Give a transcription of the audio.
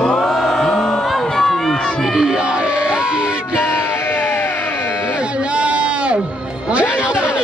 E aí,